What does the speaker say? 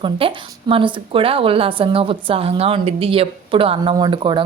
మనసుకు కూడా ఉల్లాసంగా ఉత్సాహంగా ఉండిద్ది. ఎప్పుడు అన్నం వండుకోవడం.